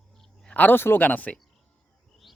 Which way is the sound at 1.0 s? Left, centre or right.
Left.